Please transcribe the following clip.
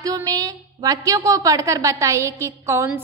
वाक्यों को पढ़कर बताइए कि कौन।